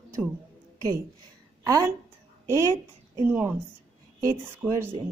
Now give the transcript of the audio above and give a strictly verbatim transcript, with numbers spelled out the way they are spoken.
two. Okay, and eight in ones, eight squares in.